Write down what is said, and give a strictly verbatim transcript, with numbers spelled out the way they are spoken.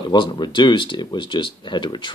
It wasn't reduced, it was just had to retreat.